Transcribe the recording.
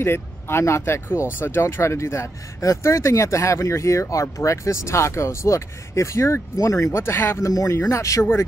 It. I'm not that cool, so don't try to do that. And the third thing you have to have when you're here are breakfast tacos. Look, if you're wondering what to have in the morning, you're not sure where to